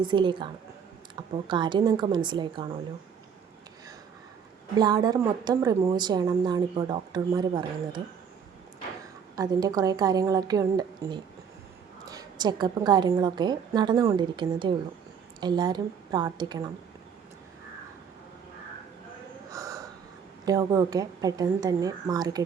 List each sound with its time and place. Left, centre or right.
0.0 s a woman's voice: right
4.8 s a woman's voice: centre
9.3 s a woman's voice: centre
19.5 s gasp: centre
20.4 s a woman's voice: centre